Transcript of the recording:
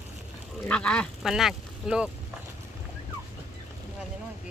หนักอ่ะ มันหนักลูก